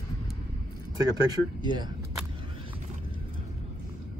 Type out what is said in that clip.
Take a picture? Yeah.